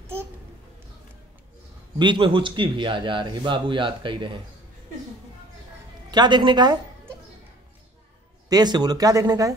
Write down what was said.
बीच में हुचकी भी आ जा रही, बाबू याद कर रहे हैं। क्या देखने का है? तेज से बोलो, क्या देखने का है?